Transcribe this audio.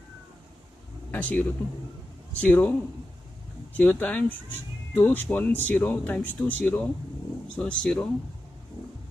0 2 0 0 times 2 exponent 0 times 2 0, so 0.